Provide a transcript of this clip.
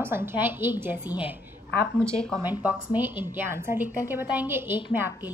संख्याएं एक जैसी हैं। आप मुझे कमेंट बॉक्स में इनके आंसर लिख करके बताएंगे। एक मैं आपके